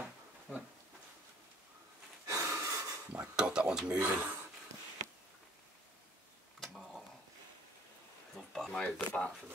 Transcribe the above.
My God, that one's moving. Oh, love bat. The bat for the.